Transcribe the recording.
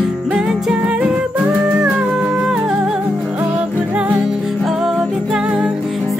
Mencarimu, oh bulan, oh bintang.